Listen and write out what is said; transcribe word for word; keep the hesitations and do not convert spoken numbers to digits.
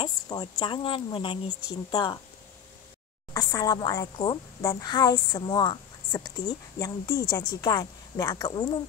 S for Jangan Menangis Cinta. Assalamualaikum dan hai semua. Seperti yang dijanjikan, Mei akan umumkan.